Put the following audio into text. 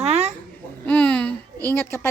Ha? Ingat ka pa.